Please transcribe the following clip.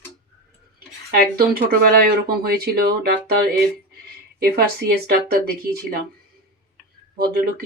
একদম ছোটোবেলায় ওরকম হয়েছিল, doctor FRCS doctor দেখিয়েছিলাম, ভদ্রলোক।